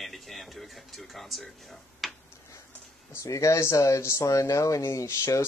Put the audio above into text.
Handycam to a concert, you know. So you guys just want to know any shows